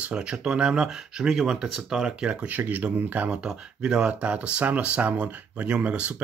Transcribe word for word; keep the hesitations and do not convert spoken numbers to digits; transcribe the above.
Fel a csatornámra, és ha még jobban tetszett, arra kérlek, hogy segítsd a munkámat a videó alatt, tehát a számlaszámon, vagy nyomd meg a szuper.